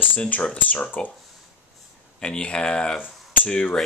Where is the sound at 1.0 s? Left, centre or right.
Centre.